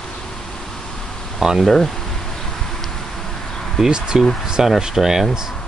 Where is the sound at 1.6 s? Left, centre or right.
Centre.